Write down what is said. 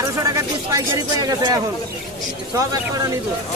1200 টাকা পিস পাইকারি পেয়ে গেছে এখন, সব এক করে নিব।